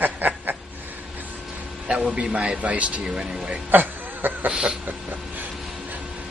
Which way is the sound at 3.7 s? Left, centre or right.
Right.